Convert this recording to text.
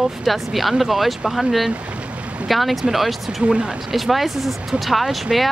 Dass wie andere euch behandeln, gar nichts mit euch zu tun hat. Ich weiß, es ist total schwer.